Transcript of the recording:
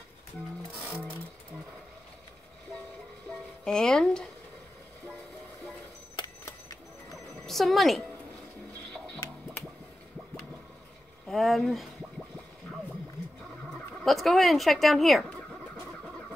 And some money. Let's go ahead and check down here.